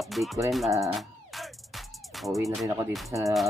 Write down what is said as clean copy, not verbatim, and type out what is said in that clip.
Update ko rin na uwi na rin ako dito sa